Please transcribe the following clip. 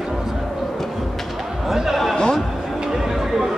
Lan.